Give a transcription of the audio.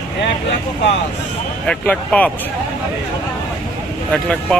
1 lakh 5। 1 lakh 5। 1 lakh 5।